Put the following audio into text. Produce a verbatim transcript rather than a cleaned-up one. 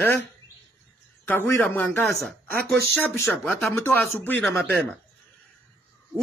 Eh? Kawira Mwangaza ako sharp sharp, atamtoa asubuhi na mapema.